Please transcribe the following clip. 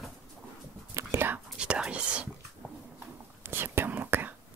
Là, il dort ici. Il est bien mon cœur.